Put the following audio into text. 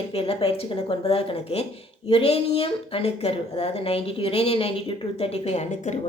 இயற்பியலில் பயிற்சி கணக்கு 9வது கணக்கு. யுரேனியம் அணுக்கரு, அதாவது 92 யுரேனியம் 92 235 அணுக்கரு.